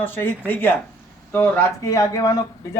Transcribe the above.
શહીદ થઈ ગયા તો રાજકીય આગેવાનો બીજા.